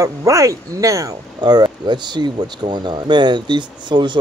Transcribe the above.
Right now. Alright, let's see what's going on. Man, these social